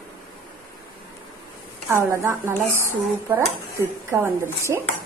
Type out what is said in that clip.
அவ்வளோதான், நல்லா சூப்பராக திக்காக வந்துருச்சு.